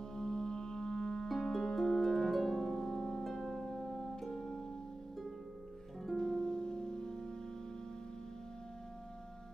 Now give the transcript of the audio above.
(no speech)